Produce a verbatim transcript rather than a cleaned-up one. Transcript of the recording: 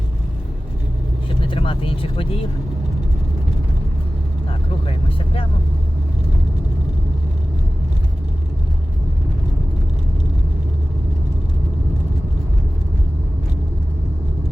Щоб не тримати інших водіїв. Так, рухаємося прямо.